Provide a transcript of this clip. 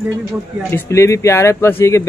Display भी प्यारा है, प्लस ये कि।